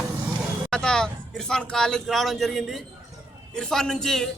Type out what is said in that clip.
తర్వాత ఇర్ఫాన్ కాలేజ్కి రావడం జరిగింది. ఇర్ఫాన్ నుంచి.